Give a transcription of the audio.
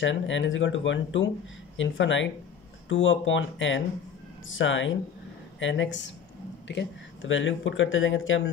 N is equal to 1 to infinite 2 upon n sine n x, ठीक है। तो value put करते जाएंगे तो क्या मिल